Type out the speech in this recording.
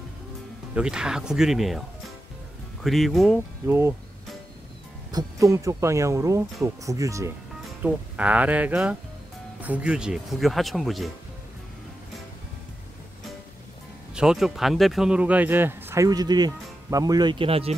여기 다 국유림이에요. 그리고 요 북동쪽 방향으로 또 국유지, 또 아래가 국유지, 국유 하천부지. 저쪽 반대편으로가 이제 사유지들이 맞물려 있긴 하지만.